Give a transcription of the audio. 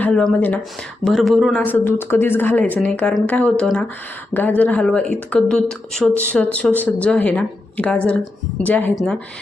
हलवामध्ये ना भरभरून असं दूध कधीच घालायचं नाही, कारण काय होतं ना, गाजर हलवा इतकं दूध शोषत शोषत जो आहे ना, गाजर जे आहेत ना.